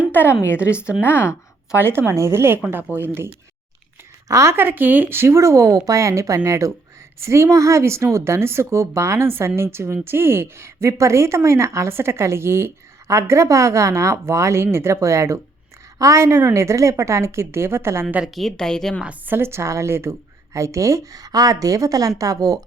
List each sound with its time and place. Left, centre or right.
0.1 s a woman's voice: left
1.8 s speech: right
4.3 s speech: right
4.5 s speech: right
13.1 s speech: right
16.0 s a woman's voice: right
16.2 s speech: right
18.3 s a woman's voice: centre
19.0 s a woman's voice: right
19.4 s a woman's voice: right